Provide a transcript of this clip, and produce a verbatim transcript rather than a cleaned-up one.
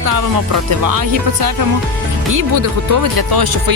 Ставимо противаги, поцепимо і буде готовий для того, щоб ви.